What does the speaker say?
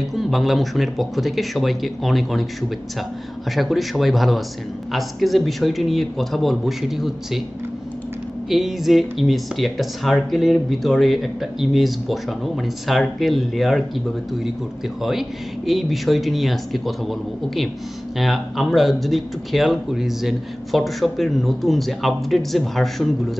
আলাইকুম, বাংলা মোশনের পক্ষ থেকে সবাইকে অনেক অনেক শুভেচ্ছা। আশা করি সবাই ভালো আছেন। আজকে যে বিষয়টি নিয়ে কথা বলবো সেটি হচ্ছে এই যে ইমেজটি, একটা সার্কেলের ভিতরে একটা ইমেজ বসানো, মানে সার্কেল লেয়ার কিভাবে তৈরি করতে হয় এই বিষয়টি নিয়ে আজকে কথা বলবো। ওকে, আমরা যদি একটু খেয়াল করি যে ফটোশপের নতুন যে আপডেট যে ভার্সনগুলো,